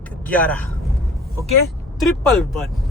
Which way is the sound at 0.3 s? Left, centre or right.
Centre.